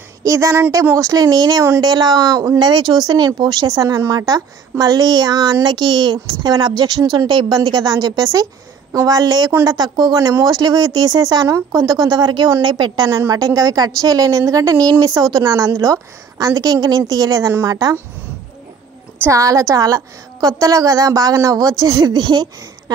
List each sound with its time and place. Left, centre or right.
0.2 s speech: right
1.2 s speech: right
2.6 s speech: right
3.5 s a woman's voice: right
10.1 s speech: right
11.4 s a woman's voice: right
13.3 s a woman's voice: right
19.3 s a woman's voice: right
22.1 s speech: right